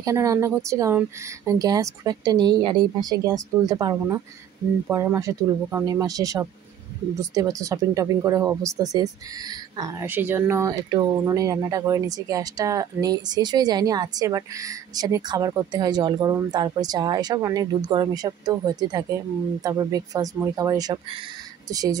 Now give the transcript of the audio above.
কেন রান্না করছি? কারণ গ্যাস খুব একটা নেই, আর এই মাসে গ্যাস তুলতে পারবো না, পরের মাসে তুলবো, কারণ এই মাসে সব বুঝতে পারছো শপিং টপিং করে অবস্থা শেষ। আর সেই জন্য একটু উনুনে রান্নাটা করে নিচ্ছি। গ্যাসটা নেই, শেষ হয়ে যায়নি, আছে, বাট সেখানে খাবার করতে হয়, জল গরম, তারপরে চা, এসব অনেক, দুধ গরম, এসব তো হতে থাকে, তারপর ব্রেকফাস্ট, মুড়ি খাবার এসব, তো সেই।